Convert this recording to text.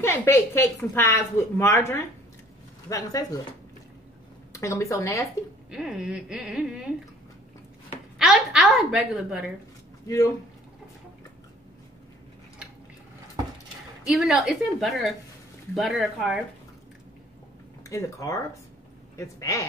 Can't bake cakes and pies with margarine. It's not gonna taste good. It's gonna be so nasty. I like regular butter. You do? Even though isn't butter a carb? Is it carbs? It's fat.